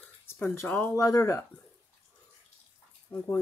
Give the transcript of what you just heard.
Sponge all lathered up. I'm going